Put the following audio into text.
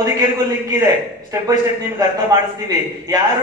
ಮೋದಿಕೇರ್ಗೂ link ಇದೆ. Step by step ನಿಮ್ಗೆ ಅರ್ಥ ಮಾಡಿಸ್ತೀವಿ. ಯಾರು.